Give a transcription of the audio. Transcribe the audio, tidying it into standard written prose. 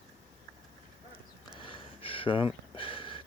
Şu an.